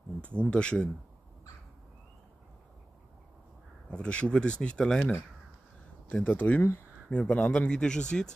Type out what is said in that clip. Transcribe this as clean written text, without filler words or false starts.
Und wunderschön. Aber der Schubert ist nicht alleine. Denn da drüben, wie man beim anderen Video schon sieht,